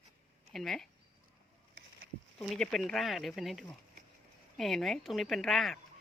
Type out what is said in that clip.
เห็นไหม ตรงนี้จะเป็นรากเดี๋ยวเป็นให้ดู นี่เห็นไหมตรงนี้เป็นราก